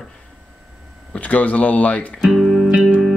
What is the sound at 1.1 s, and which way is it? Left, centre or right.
Speech, left.